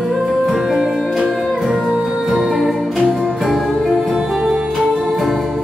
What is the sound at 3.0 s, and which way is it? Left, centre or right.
Music, right.